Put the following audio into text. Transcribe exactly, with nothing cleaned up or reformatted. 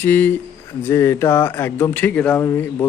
যে এটা একদম ঠিক, এটা আমি।